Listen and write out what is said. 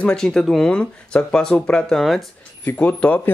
Mesma tinta do Uno, só que passou o prata antes. Ficou top,